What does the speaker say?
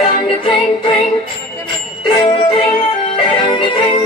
Tring, tring, tring, tring, tring.